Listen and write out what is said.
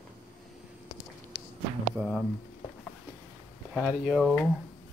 Have patio.